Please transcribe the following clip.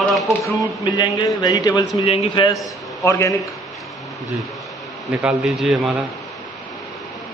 और आपको फ्रूट मिल जाएंगे, वेजिटेबल्स मिल जाएंगी फ्रेश ऑर्गेनिक। जी निकाल दीजिए हमारा।